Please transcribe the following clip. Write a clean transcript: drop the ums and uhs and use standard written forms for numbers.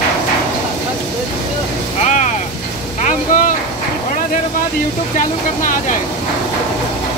हाँ, शाम को थोड़ा देर बाद यूट्यूब चालू करना आ जाएगा।